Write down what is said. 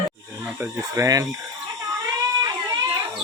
જય માતાજી ફ્રેન્ડ.